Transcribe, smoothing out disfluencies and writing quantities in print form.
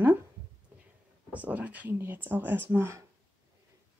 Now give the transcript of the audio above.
Ne? So, dann kriegen die jetzt auch erstmal